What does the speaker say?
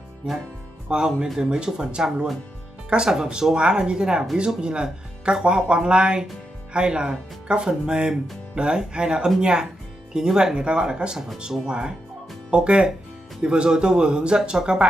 nhé. Hoa hồng lên tới mấy chục phần trăm luôn. Các sản phẩm số hóa là như thế nào? Ví dụ như là các khóa học online hay là các phần mềm đấy, hay là âm nhạc, thì như vậy người ta gọi là các sản phẩm số hóa. Ok, thì vừa rồi tôi vừa hướng dẫn cho các bạn.